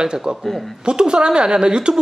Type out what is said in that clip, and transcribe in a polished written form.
될 것 같고 보통 사람이 아니야. 나 유튜브.